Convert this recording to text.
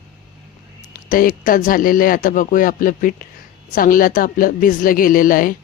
तर 1 तास झालेलं आहे. आता बघूया आपलं पीठ चांगलं आता आपलं भिजलं गेलेलं आहे.